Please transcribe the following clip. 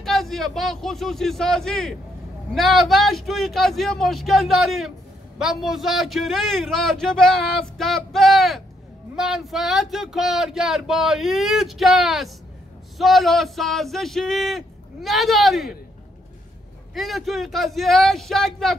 قضیه با خصوصی سازی نوش توی قضیه مشکل داریم و مذاکره راجع به هفت تپه منفعت کارگر با هیچ کس صلح و سازشی نداریم. اینو توی قضیه شک نکنید.